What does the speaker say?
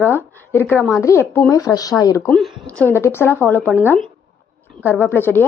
இருக்கிற மாதிரி எப்பவுமே ஃப்ரெஷ்ஷாக இருக்கும். ஸோ இந்த டிப்ஸ் எல்லாம் ஃபாலோ பண்ணுங்கள். கருவேப்பிலை செடியை.